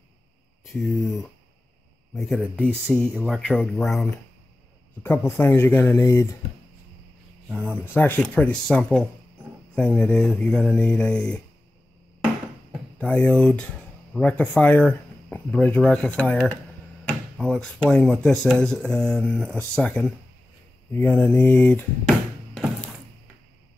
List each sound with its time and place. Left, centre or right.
0.7 s speech: centre
2.1 s speech: centre
2.7 s speech: centre
3.3 s speech: centre
7.5 s speech: centre
13.0 s speech: centre